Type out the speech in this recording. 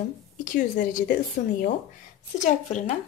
200 derecede ısınıyor. Sıcak fırına.